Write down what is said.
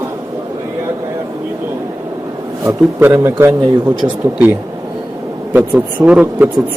А тут перемикання його частоти 540, 540.